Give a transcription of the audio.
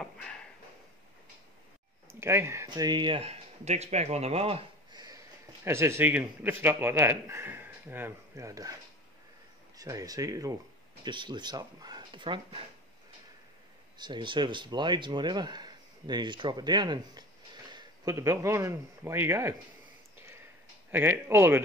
Okay, the deck's back on the mower. As I said, so you can lift it up like that. So you see, it all just lifts up the front. So you can service the blades and whatever. Then you just drop it down and put the belt on and away you go. Okay, all I've got to